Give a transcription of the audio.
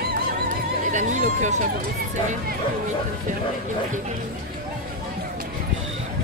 Der Danilo hörst du aber auf 10 Kilometer Entfernung im Gegenwind.